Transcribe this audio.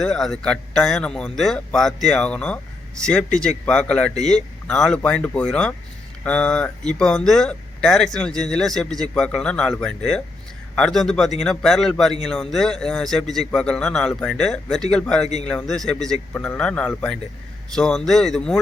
அது கட்டாயம் நம்ம வந்து பார்த்தே ஆகணும். சேஃப்டி செக் பார்க்கலாட்டி 4 பாயிண்ட் போயிடும். இப்போ வந்து டைரக்ஷனல் சேஞ்சில் சேஃப்டி செக் பார்க்கலனா 4 பாயிண்ட்டு. அடுத்து வந்து பார்த்தீங்கன்னா பேரலல் பார்க்கிங்கில் வந்து சேஃப்டி செக் பார்க்கலனா 4 பாயிண்ட்டு. வெர்டிக்கல் பார்க்கிங்கில் வந்து சேஃப்டி செக் பண்ணலைன்னா 4 பாயிண்ட்டு. ஸோ வந்து இது மூணு.